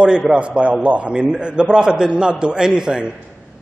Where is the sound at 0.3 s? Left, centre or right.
Right.